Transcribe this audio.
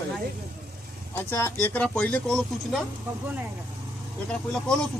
अच्छा, एकरा पहले कोनो सूचना? एकरा पहले कोनो?